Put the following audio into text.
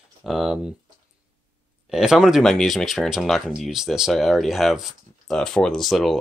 If I'm going to do magnesium experiments, I'm not going to use this. I already have 4 of those little